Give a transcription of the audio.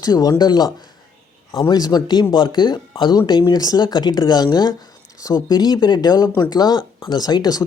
Wonderla amusement theme park, அதுவும் 10 மினிட்ஸில் கட்டிகிட்ருக்காங்க. So பெரிய பெரிய டெவலப்மெண்ட்லாம் அந்த சைட்டை சுற்றி.